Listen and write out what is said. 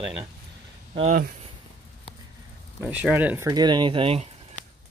Ain't I? Make sure I didn't forget anything.